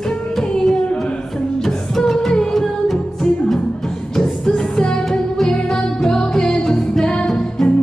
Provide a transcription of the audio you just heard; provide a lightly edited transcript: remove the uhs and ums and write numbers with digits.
Give me a reason, just a little bit enough. Just a second, we're not broken, just bent. And